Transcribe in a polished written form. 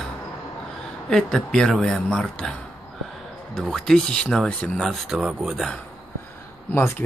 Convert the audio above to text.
Это 1 марта 2017 года. В Москве.